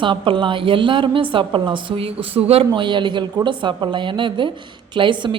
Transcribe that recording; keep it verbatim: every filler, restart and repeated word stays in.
சாப்பிட்லாம், எல்லாருமே சாப்பிட்லாம். சுய் சுகர் நோயாளிகள் கூட சாப்பிட்லாம். ஏன்னா இது கிளைசமிக்.